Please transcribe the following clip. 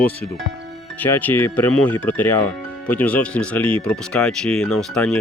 Досвіду. Чачі перемоги проти Реала, потім зовсім взагалі пропускаючи на останніх.